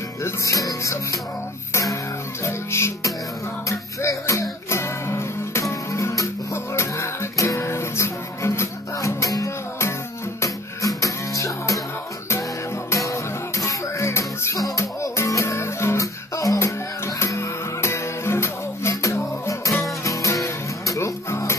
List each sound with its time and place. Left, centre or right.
0.2 s music: left
1.7 s throat clearing: left
2.4 s music: left
4.3 s music: left
12.9 s music: left